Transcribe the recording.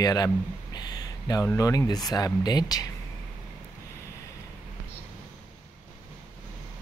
We are downloading this update.